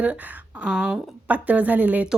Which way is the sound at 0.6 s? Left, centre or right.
Centre.